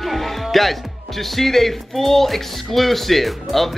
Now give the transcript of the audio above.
Guys, to see the full exclusive of